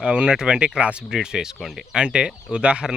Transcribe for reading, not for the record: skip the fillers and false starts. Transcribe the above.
ఉన్నటువంటి cross breeds వేసుకోండి. అంటే ఉదాహరణ.